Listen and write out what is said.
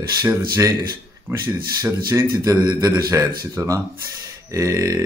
Sergenti, come si dice? Sergenti dell'esercito, no? E